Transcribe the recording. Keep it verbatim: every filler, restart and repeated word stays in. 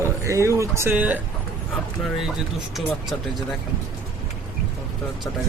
এই হচ্ছে আপনার এই যে দুষ্ট বাচ্চাটা, যে দেখেন বাচ্চাটাকে।